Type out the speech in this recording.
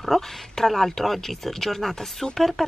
Tra l'altro oggi giornata super.